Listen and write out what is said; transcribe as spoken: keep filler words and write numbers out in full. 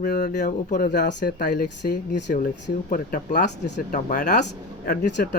নিয়ম উপরে যা আছে তাই লিখছি, নিচেও লিখছি। উপরেরটা প্লাস, নিচেরটা মাইনাস, আর নিচেরটা।